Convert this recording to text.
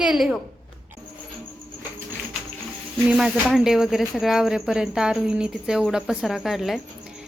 गेले हो. मी माझं भांडे वगैरे सगळं आवरेपर्यंत आरोहीने तिचा एवढा पसारा काढलाय.